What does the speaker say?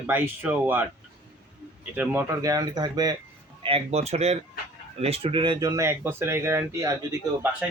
2200 watt. এটার motor guarantee থাকবে 1 বছরের, রেস্টুরেন্টের জন্য 1 বছরের গ্যারান্টি। আর যদি কেউ বাসায়